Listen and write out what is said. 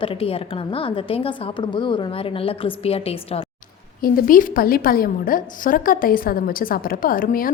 புரட்டி இறக்கணும்னா அந்த தேங்காய் சாப்பிடும்போது ஒரு மாதிரி நல்லா கிறிஸ்பியாக டேஸ்ட்டாக இருக்கும். இந்த பீஃப் பள்ளிப்பாளையமோட சுரக்காய் தயிர் சாதம் வச்சு சாப்பிட்றப்ப அருமையான.